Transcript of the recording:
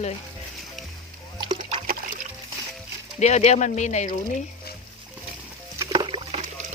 เลย เดี๋ยวเดี๋ยวมันมีในรูนี่